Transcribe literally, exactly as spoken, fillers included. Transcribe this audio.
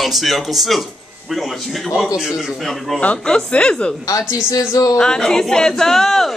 Come see Uncle Sizzle. We're gonna let you welcome you into the family. Uncle Sizzle. Auntie Sizzle. Auntie Sizzle.